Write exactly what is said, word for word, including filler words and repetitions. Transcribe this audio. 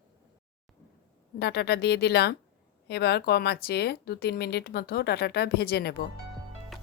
ডাঁটাটা দিয়ে দিলাম। এবার কম আঁচে দু তিন মিনিট মতো ডাঁটাটা ভেজে নেব।